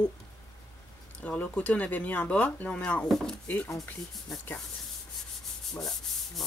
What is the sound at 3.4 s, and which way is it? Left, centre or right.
Speech, left.